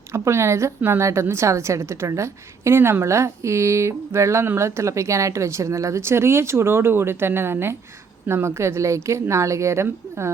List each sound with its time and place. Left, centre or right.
0.1 s a woman's voice: right